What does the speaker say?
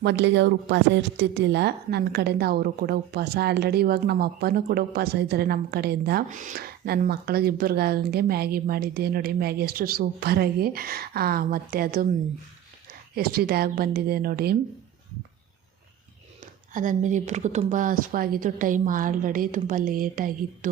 ಮೊದಲಿಗೆ ಅವರು ಉಪವಾಸ ಇರ್ತಿದ್ದಿಲ್ಲ, ನನ್ನ ಕಡೆಯಿಂದ ಅವರು ಕೂಡ ಉಪವಾಸ. ಆಲ್ರೆಡಿ ಇವಾಗ ನಮ್ಮ ಅಪ್ಪನೂ ಕೂಡ ಉಪವಾಸ ಇದ್ದಾರೆ ನಮ್ಮ ಕಡೆಯಿಂದ. ನನ್ನ ಮಕ್ಳಿಗೆ ಇಬ್ಬರಿಗಾಗಂಗೆ ಮ್ಯಾಗಿ ಮಾಡಿದ್ದೆ ನೋಡಿ. ಮ್ಯಾಗಿ ಎಷ್ಟು ಸೂಪರಾಗಿ ಮತ್ತು ಅದು ಎಷ್ಟು ಇದಾಗಿ ಬಂದಿದೆ ನೋಡಿ. ಅದಾದಮೇಲೆ ಇಬ್ರಿಗೂ ತುಂಬ ಹಸ್ವಾಗಿತ್ತು. ಟೈಮ್ ಆಲ್ರೆಡಿ ತುಂಬ ಲೇಟಾಗಿತ್ತು.